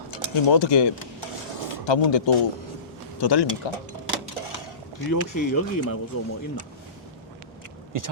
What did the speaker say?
뭐 어떻게 다 묵는데 또 더 달립니까? 혹시 여기 말고도 뭐 있나?